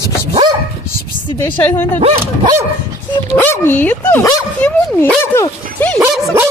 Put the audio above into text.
Se deixar, eles vão entrar dentro. Que bonito, que bonito. Que isso?